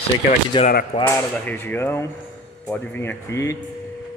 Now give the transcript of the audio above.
Você que é aqui de Araraquara, da região, pode vir aqui.